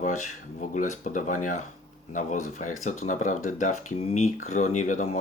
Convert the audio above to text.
W ogóle z podawania nawozów. A ja chcę tu naprawdę dawki mikro, nie wiadomo.